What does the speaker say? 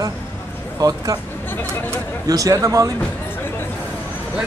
Fotka. Još jedna, molim.